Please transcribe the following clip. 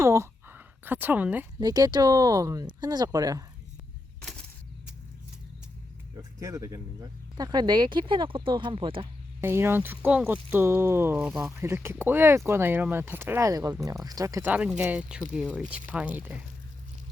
뭐 가차없네. 내게 좀 흐느적거려. 이거 스키해도 되겠는걸? 딱 그래 4개 킵해놓고 또 한번 보자. 네, 이런 두꺼운 것도 막 이렇게 꼬여있거나 이러면 다 잘라야 되거든요. 저렇게 자른 게 저기 우리 지팡이들.